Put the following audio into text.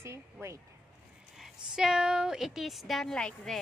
See, wait. So it is done like this.